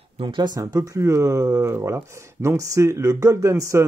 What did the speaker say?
Donc là, c'est un peu plus... voilà. Donc c'est le Golden Sun.